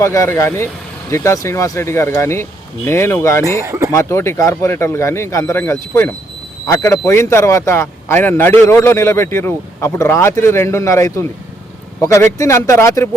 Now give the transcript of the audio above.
గారు కానీ, జిట్టా శ్రీనివాసరెడ్డి గారు కానీ, నేను కానీ, మా తోటి కార్పొరేటర్లు కానీ ఇంకా అందరం కలిసిపోయినాం. అక్కడ పోయిన తర్వాత ఆయన నడి రోడ్లో నిలబెట్టిర్రు. అప్పుడు రాత్రి 2:30 అవుతుంది. ఒక వ్యక్తిని అంత రాత్రి.